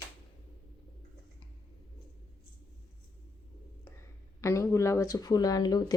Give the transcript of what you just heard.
आणि गुलाबाचे फुलं आणले होते.